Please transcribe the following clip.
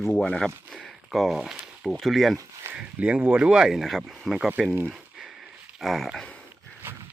วัวนะครับ ก็ปลูกทุเรียน เลี้ยงวัวด้วยนะครับ มันก็เป็น